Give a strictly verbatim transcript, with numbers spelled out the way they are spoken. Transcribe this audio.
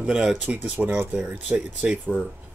I'm gonna tweet this one out there. It's it's safe for.